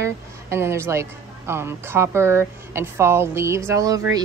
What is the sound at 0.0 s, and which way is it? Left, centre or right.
Speech, centre.